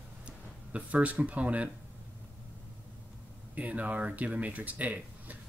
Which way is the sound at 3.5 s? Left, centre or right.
Right.